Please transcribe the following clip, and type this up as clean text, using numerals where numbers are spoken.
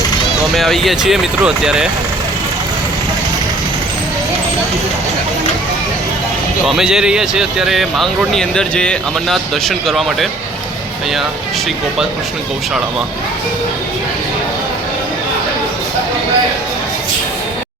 તો અમે આવી ગયા છીએ મિત્રો અત્યારે. તો અમે જઈ રહ્યા છીએ અત્યારે માંગરોળની અંદર જે અમરનાથ દર્શન કરવા માટે, અહીંયા શ્રી ગોપાલ કૃષ્ણ ગૌશાળામાં.